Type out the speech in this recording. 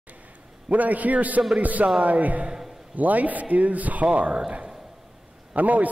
When I hear somebody sigh, "Life is hard," I'm always